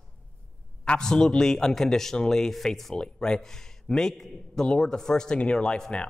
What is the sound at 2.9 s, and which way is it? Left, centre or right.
A man's voice, centre.